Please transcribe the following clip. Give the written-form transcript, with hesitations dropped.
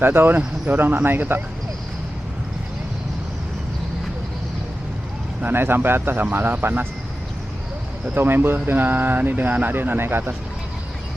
Tak tahu ni, dia orang nak naik ke tak. Nak naik sampai atas sama lah panas. Tak tahu member dengan ni, dengan anak dia nak naik ke atas.